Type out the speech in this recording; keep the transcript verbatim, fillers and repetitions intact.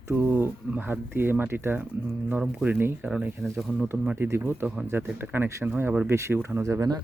একটু হাত দিয়ে মাটিটা নরম করে নিই, কারণ এখানে যখন নতুন মাটি দিব তখন যাতে একটা কানেকশন হয়, আবার বেশি উঠানো যাবে না।